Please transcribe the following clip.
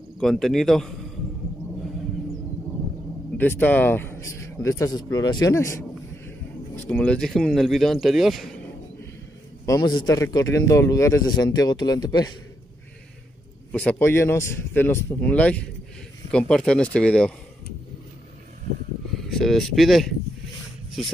Contenido de estas exploraciones. Pues como les dije en el video anterior, vamos a estar recorriendo lugares de Santiago Tulantepec. Pues apóyenos, denos un like y compartan este video. Se despide su